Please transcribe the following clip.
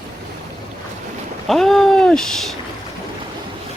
아씨.